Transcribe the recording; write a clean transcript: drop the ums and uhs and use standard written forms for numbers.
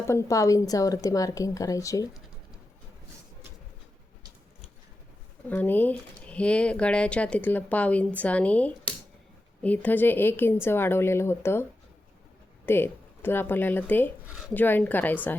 आपण पाव इंचावरती मार्किंग करायची आणि हे गळ्याच्या तिथलं पाव इंच आणि इथं जे 1 इंच वाढवलेलं होतं ते तर आपल्याला ते जॉईंट करायचं आहे.